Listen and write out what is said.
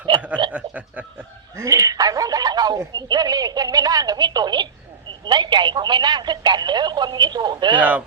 ให้แม่นางเอาเงินเลขเงินแม่นางก็มีตัวนี้ในใจของแม่นางคือกันเด้อ คนมีโชคเด้อ ครับ